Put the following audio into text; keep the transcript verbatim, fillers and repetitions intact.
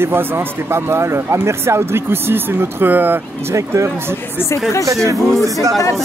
Des voisins, c'était pas mal. Ah, merci à Audric aussi, c'est notre euh, directeur ici. C'est près de chez vous, c'est.